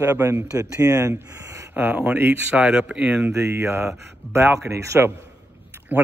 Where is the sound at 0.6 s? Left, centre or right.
Right.